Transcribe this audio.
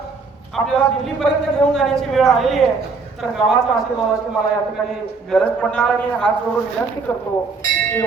आपल्याला दिल्लीपर्यंत घेऊन जाण्याची वेळ आलेली आहे. तर गावाच्या आशीर्वादाची मला या ठिकाणी गरज पडणार आणि हात जोडून विनंती करतो की.